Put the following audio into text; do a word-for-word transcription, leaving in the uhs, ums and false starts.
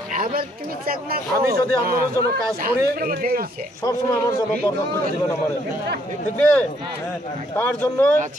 আমি যদি আপনাদের জন্য কাজ করি, সবসময় আমার জন্য দরজা খুলে দিবেন আমার, ঠিক নেই? তার জন্য।